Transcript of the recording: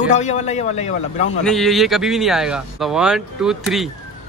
उठाओ ये वाला, ये वाला, ये वाला ब्राउन वाला। नहीं, ये कभी भी नहीं आएगा। 1 2 3।